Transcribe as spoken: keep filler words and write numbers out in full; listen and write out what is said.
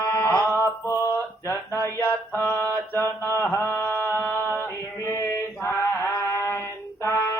आपो जनयथा जनः। दिवि शान्ता।